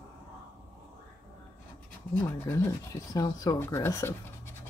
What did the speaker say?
Oh my goodness, she sounds so aggressive.